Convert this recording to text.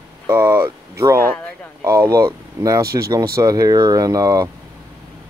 Drunk. Skylar, don't do Oh, look, now she's going to sit here and